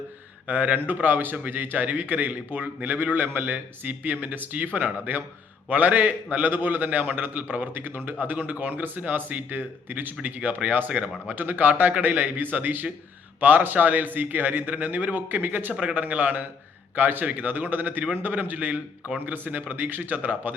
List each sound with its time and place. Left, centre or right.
0.4 s speech: right
15.7 s speech: centre
16.0 s speech: right